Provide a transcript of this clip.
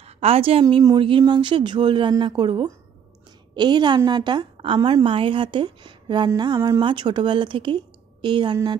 আজ আমি মুরগির মাংসের ঝোল রান্না করব। এই রান্নাটা আমার মায়ের হাতে রান্না। আমার মা ছোটোবেলা থেকেই এই রান্না।